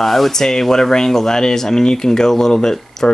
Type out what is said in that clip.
I would say whatever angle that is. I mean, you can go a little bit further.